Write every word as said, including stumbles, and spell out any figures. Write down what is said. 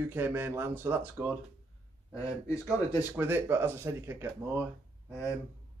U K mainland, so that's good. Um, it's got a disc with it, but as I said, you can get more. Um,